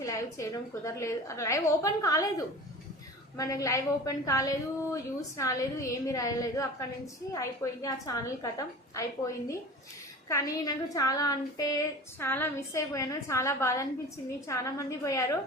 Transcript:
Live చేయడం కుదరలేదు, live open కాలేదు, మనకి లైవ్ ఓపెన్ కాలేదు, యూస్ రాలేదు, ఏమీ రాలేదు. అక్కడి నుంచి అయిపోయింది ఆ ఛానల్, కథం అయిపోయింది. కానీ నాకు చాలా అంటే చాలా మిస్ అయిపోయాను, చాలా బాధ అనిపించింది. చాలా మంది పోయారు.